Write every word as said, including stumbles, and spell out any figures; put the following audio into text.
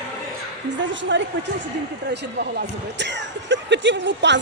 Мені здається, що Ларік почув, що Дімки треба ще два гола забити. Хотів йому пас.